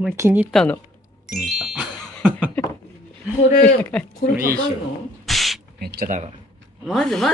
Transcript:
前気に入ったの？気に入った。これ高いの？めっちゃ高い。マジマ。